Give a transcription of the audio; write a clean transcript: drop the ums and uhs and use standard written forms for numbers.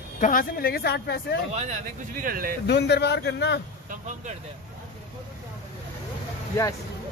कहाँ से मिलेंगे 60 पैसे? भगवान जाने, कुछ भी कर ले। धुन दरबार करना। कंफर्म कर दे। यस।